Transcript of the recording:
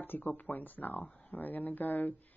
Practical points now. We're going to go.